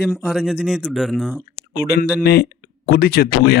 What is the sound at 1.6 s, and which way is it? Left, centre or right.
Speech, left.